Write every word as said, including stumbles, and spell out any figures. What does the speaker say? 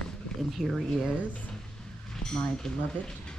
And here is my beloved.